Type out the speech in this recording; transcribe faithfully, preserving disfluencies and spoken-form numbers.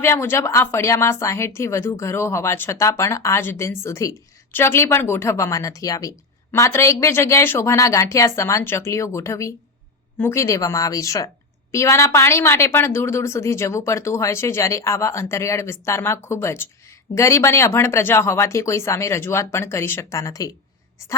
મુજબ આ ફળિયામાં સાહીઠથી વધુ ઘરો હોવા છતાં પણ આજ દિન સુધી ચકલી પણ ગોઠવવામાં નથી આવી. માત્ર એક બે જગ્યાએ શોભાના ગાંઠિયા સમાન ચકલીઓ ગોઠવી મૂકી દેવામાં આવી છે. પીવાના પાણી માટે પણ દૂર દૂર સુધી જવું પડતું હોય છે, જ્યારે આવા અંતરિયાળ વિસ્તારમાં ખૂબ જ ગરીબ અને અભણ પ્રજા હોવાથી કોઈ સામે રજૂઆત પણ કરી શકતા નથી.